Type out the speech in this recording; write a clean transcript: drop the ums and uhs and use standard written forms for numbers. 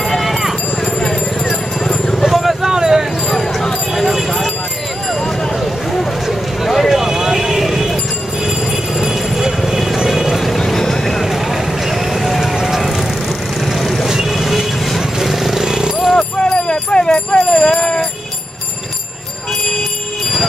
ဟိုပေါ်မှာစောင့်နေ။ အိုး ကွဲလိုက်မယ်၊ ကွဲမယ်၊ ကွဲလိုက်မယ်။